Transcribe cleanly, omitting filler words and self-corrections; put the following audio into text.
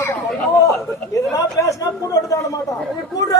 ஐயோ, இதெல்லாம் பேசினா கூட தாண்ட மாட்டான். கூட.